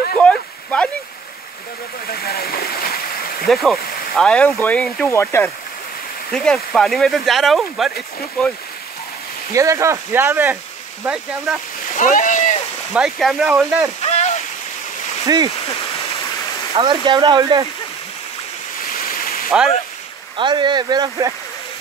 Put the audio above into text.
Cold पानी। देखो, I am going to water, ठीक है, पानी में तो जा रहा हूँ, but it's too cold. ये देखो यहाँ पे my camera holder, see our camera holder, और ये मेरा फ्रेंड।